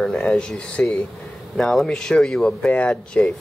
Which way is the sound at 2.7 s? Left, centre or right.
Centre.